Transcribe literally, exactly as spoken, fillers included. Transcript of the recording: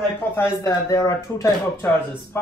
Hypothesize that there are two type of charges.